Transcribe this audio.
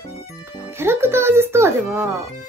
キャラクターズストアでは、